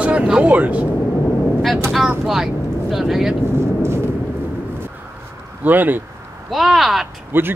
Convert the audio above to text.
What's that noise? That's an airplane, Dudhead. Granny. What? Would you